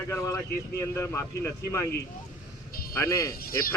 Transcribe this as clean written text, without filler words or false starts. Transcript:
નગરવાળા કેસની અંદર માફી નથી માંગી અને.